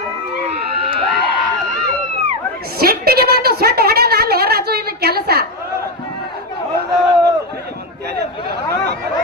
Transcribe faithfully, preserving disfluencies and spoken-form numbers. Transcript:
ಸಿಟ್ಟಿಗೆ ಬಂದು ಸೊಟ್ಟ ಹೊಡೆಯೋದ ಅಲ್ಲೋ ರಾಜು, ಇದು ಕೆಲಸ.